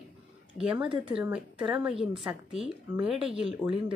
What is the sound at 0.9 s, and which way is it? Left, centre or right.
Speech, right.